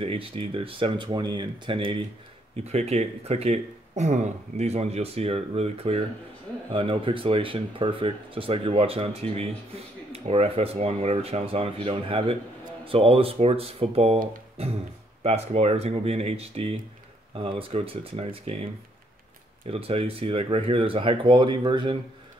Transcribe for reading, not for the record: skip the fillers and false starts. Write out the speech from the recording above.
HD, there's 720 and 1080. You pick it, click it. These ones you'll see are really clear. No pixelation, perfect, just like you're watching on TV or FS1, whatever channel's on if you don't have it. So all the sports, football, basketball, everything will be in HD. Let's go to tonight's game. It'll tell you, see, like right here, there's a high quality version.